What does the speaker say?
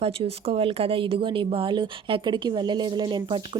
చూసుకోవాలి కదా, ఇదిగో నీ బాలు, ఎక్కడికి వెళ్ళలేదులే, నేను పట్టుకుని.